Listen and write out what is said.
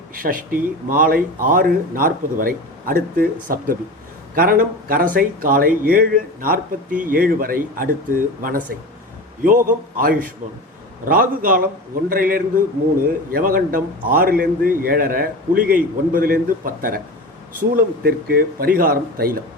ஷஷ்டி மாலை 6:40 வரை, அடுத்து சப்தமி. கரணம் கரசை காலை 7:47 வரை, அடுத்து வனசை. யோகம் ஆயுஷ்மான். ராகு காலம் 1:30 3, யமகண்டம் 6லேருந்து 7:30, குளிகை 9லேருந்து 10:30. சூலம் தெற்கு, பரிகாரம் தைலம்.